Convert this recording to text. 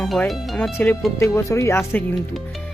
হয়। আমার ছেলে প্রত্যেক বছরই আসে কিন্তু।